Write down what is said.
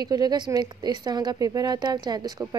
हो जाएगा। इसमें इस तरह का पेपर आता है, आप चाहें तो इसको।